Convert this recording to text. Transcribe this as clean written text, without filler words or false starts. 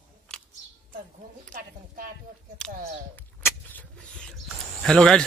Hello guys.